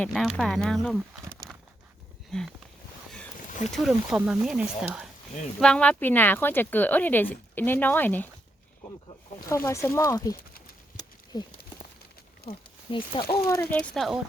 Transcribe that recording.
นางฟ้านางลม นั่น Jag tror de kommer mer nästa år. หวังว่าปีหน้าคงจะเกิด โอ้ยนี่เด็กน้อยๆนี่ Kom, kom. Komma små พี่ Nästa år, nästa år.